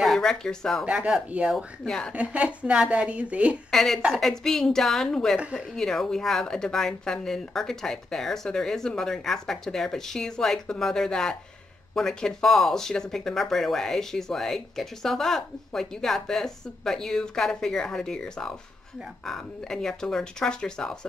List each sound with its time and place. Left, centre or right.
0.0 s speech: centre
0.8 s speech: centre
1.9 s speech: centre
2.1 s speech: centre
3.7 s a woman's voice: centre